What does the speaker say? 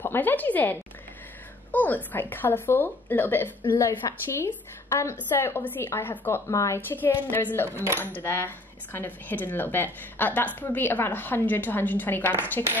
Pop my veggies in. Oh, it's quite colourful. A little bit of low-fat cheese. So obviously I have got my chicken. There is a little bit more under there. It's kind of hidden a little bit. That's probably around 100 to 120 grams of chicken.